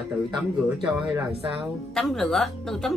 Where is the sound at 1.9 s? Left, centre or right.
Centre.